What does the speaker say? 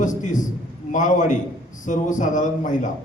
35 माळवाडी सर्वसाधारण महिला.